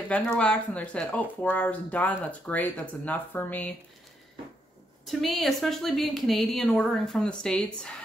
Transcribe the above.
Vendorwax and they said, oh, 4 hours and done. That's great. That's enough for me. To me, especially being Canadian, ordering from the States,